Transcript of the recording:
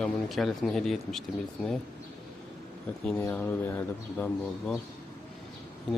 Ben bunun kellesini hediye etmiştim birisine. Bakın yine yavru verdi buradan bol bol. Yine.